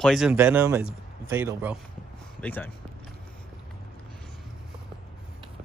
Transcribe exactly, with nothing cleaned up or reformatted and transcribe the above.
Poison venom is fatal, bro. Big time.